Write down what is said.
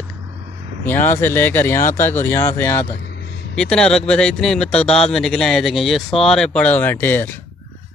यहाँ से लेकर यहाँ तक और यहाँ से यहाँ तक इतने रकबे थे, इतनी तादाद में निकले हैं। ये देखें, ये सारे पड़े हुए हैं ढेर।